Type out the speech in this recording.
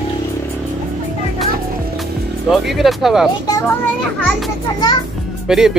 Doggy भी रखा हुआ आपने? मैंने हाथ में था ना। फिर ये।